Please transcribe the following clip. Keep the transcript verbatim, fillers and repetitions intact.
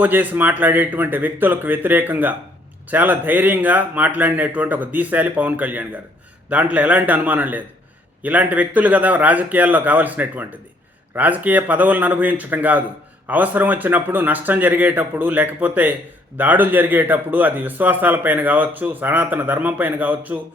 చేసి మాట్లాడేటువంటి వ్యక్తులకు వ్యతిరేకంగా చాలా ధైర్యంగా మాట్లాడినటువంటి ఒక దీశాలి పవన్ కళ్యాణ్ గారు. దాంట్లో ఎలాంటి అనుమానం లేదు. ఇలాంటి వ్యక్తులు కదా రాజకీయాల్లో కావాల్సినటువంటిది. రాజకీయ పదవులను అనుభవించటం కాదు, అవసరం వచ్చినప్పుడు, నష్టం జరిగేటప్పుడు, లేకపోతే దాడులు జరిగేటప్పుడు, అది విశ్వాసాలపైన కావచ్చు, సనాతన ధర్మం పైన కావచ్చు.